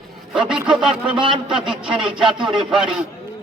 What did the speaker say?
অভিজ্ঞতার প্রমাণটা দিচ্ছেন এই জাতীয় রেফারি।